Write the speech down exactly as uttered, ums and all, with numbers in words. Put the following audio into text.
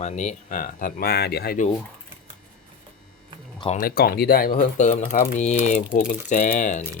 มาณนี้ อ่า ถัดมาเดี๋ยวให้ดู ของในกล่องที่ได้มาเพิ่มเติมนะครับ มีพวงกุญแจนี่